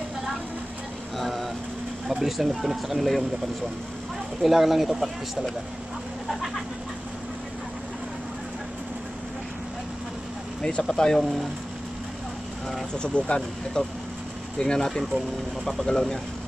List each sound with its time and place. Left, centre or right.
1.1 s a sound: centre
2.0 s speech: centre
4.4 s speech: centre
10.8 s speech: centre
12.9 s speech: left